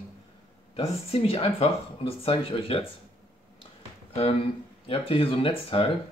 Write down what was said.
Das ist ziemlich einfach und das zeige ich euch jetzt. Ihr habt hier so ein Netzteil.